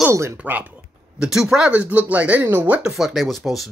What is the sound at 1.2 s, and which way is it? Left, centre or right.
Speech, centre.